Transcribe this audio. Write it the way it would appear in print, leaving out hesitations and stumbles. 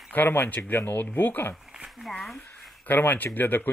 Карманчик для ноутбука. Да. Карманчик для документов.